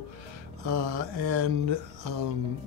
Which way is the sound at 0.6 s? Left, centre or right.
Right.